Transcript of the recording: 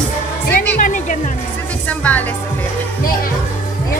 Ayan yung manager namin. Subic Zambales ulit.